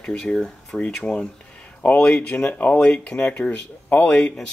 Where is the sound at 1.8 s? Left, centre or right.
Left.